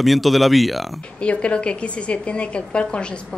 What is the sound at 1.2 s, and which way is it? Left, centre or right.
A woman's voice, left.